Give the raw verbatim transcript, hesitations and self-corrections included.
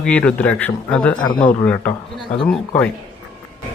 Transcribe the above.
ഈ രുദ്രാക്ഷം അത് അറുന്നൂറ് രൂപ കേട്ടോ, അതും കുറയും.